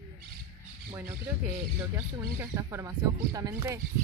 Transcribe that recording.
Bueno, creo que lo que hace única esta formación justamente